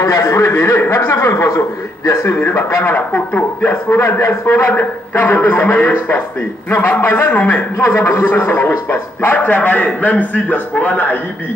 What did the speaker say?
Diaspora ebele na biso fo information, diaspora ebele bakanga na poto, diaspora, diaspora. Ntango espace te. Non, baza nommé. Bazopesa bango espace te. Batravaille. Même si diaspora na ayibi.